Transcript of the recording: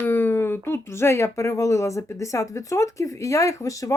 Тут вже я перевалила за 50% і я їх вишивала.